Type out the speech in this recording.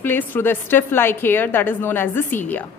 Place through the stiff like hair that is known as the cilia.